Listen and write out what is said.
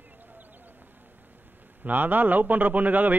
நான் தான் லவ் பண்ற பொண்ணுக்காக.